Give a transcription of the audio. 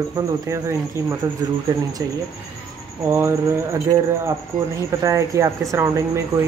ज़रूरतमंद होते हैं तो इनकी मदद ज़रूर करनी चाहिए। और अगर आपको नहीं पता है कि आपके सराउंडिंग में कोई।